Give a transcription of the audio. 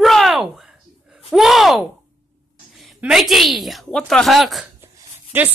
Bro! Whoa! Matey! What the heck? This